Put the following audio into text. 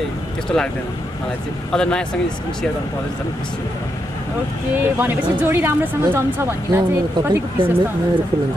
त्यस्तो लाग्दैन मलाई चाहिँ। अझ नयाँसँग स्क्रिन सेयर गर्नु पाउँदा झन् खुसी हुन्छ। ओके, भनेपछि जोडी राम्रोसँग जम्छ भन्नेमा चाहिँ कतिको विश्वस्त हुनुहुन्छ?